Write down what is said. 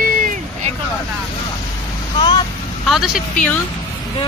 Hot. How does it feel?